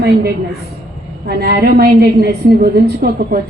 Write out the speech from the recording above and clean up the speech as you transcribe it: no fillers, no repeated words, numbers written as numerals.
Mindedness, ఆ narrow మైండెడ్నెస్ని వదులుచుకోకపోతే.